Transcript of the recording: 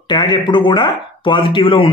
Tag ఎప్పుడు కూడా పాజిటివ్లో.